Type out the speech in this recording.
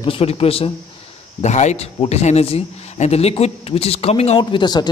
Atmospheric pressure, the height, potential energy, and the liquid which is coming out with a certain